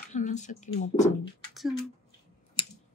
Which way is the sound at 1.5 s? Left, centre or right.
Centre.